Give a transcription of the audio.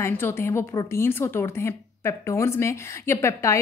होते हैं वो प्रोटीन्स को तोड़ते हैं पेप्टोन्स में या पेप्टाइड।